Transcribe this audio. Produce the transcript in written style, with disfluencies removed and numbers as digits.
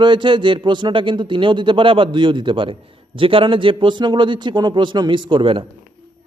রয়েছে যে প্রশ্নটা কিন্তু তিনেও দিতে পারে, আবার দুইও দিতে পারে। যে কারণে যে প্রশ্নগুলো দিচ্ছি কোনো প্রশ্ন মিস করবে না।